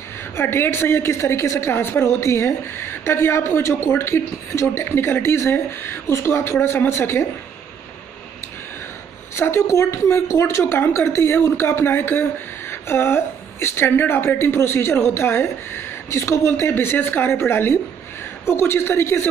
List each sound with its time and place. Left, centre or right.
0.4 s speech: left
9.3 s speech: left
10.6 s speech: left